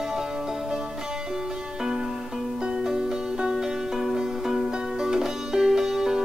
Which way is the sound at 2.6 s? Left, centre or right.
Right.